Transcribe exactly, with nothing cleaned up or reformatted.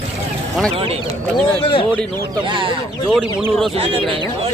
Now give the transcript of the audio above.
வணக்கம். பார்த்தீங்கன்னா ஜோடி நூற்றம்பது, ஜோடி முந்நூறுரூவா சொல்லிட்டு இருக்கிறாங்க.